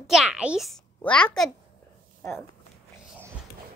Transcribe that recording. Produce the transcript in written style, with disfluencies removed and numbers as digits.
Guys, welcome. Oh.